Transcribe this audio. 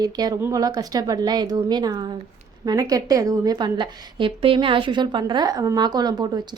இருக்கேன். ரொம்பலாம் கஷ்டப்படல, எதுவுமே நான் மெனக்கெட்டு எதுவுமே பண்ணல. எப்பயுமே ஆஸ் யூஷுவல் பண்ணுற மாக்கோலம் போட்டு வச்சு.